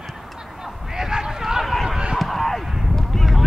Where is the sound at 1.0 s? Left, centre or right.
Right.